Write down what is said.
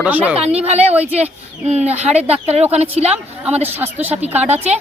আমরা কার্নিভালে ওই যে হাড়ের ডাক্তারের ওখানে ছিলাম, আমাদের স্বাস্থ্যসাথী কার্ড আছে।